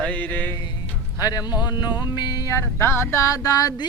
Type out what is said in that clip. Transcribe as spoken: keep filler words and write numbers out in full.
রে। হরে মনু মিয়ার দাদা দাদি।